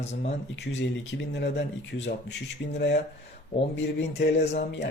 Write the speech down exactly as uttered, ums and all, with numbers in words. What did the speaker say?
Şanzıman iki yüz elli iki bin liradan iki yüz altmış üç bin liraya on bir bin T L zam. Yani.